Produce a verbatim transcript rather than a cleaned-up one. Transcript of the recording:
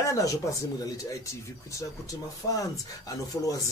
Nazvo paZim Reality I T V kuitira kuti mafans anofollowa.